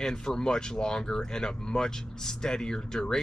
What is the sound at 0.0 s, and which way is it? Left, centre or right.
Speech, left.